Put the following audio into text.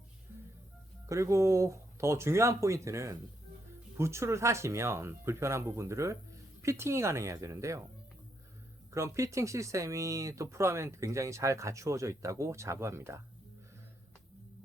그리고 더 중요한 포인트는 부츠를 사시면 불편한 부분들을 피팅이 가능해야 되는데요. 그런 피팅 시스템이 또 프라멘 굉장히 잘 갖추어져 있다고 자부합니다.